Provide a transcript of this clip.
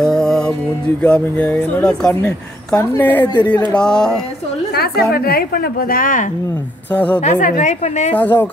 மூஞ்சி காமிங்க. என்னடா கண்ணே தெரியலடா. சாசா ட்ரை பண்ண போதா? சாசா ட்ரை பண்ணு. சாசா.